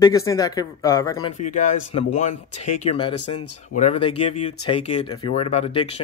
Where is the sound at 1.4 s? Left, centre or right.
Left.